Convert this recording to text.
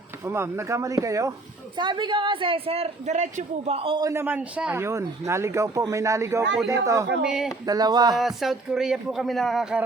Oh, ma'am, nagkamali kayo? Sabi ko kasi, sir, diretso po ba? Oo naman siya. Ayun, naligaw po. May naligaw po dito. Kami. Dalawa. Sa South Korea po kami.